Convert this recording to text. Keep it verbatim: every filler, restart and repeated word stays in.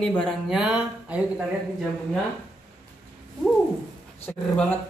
Ini barangnya, ayo kita lihat di jambunya. Wuh, seger banget.